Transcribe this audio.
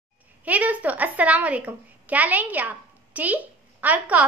हे दोस्तों, अस्सलाम वालेकुम। क्या लेंगे आप, टी और कॉफ़ी?